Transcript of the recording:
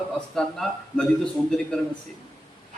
असताना नदीचं सौंदर्यीकरण असेल.